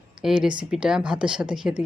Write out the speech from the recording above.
এই রেসিপিটা ভাতের সাথে খেতে।